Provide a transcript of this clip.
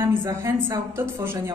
Zachęcał do tworzenia.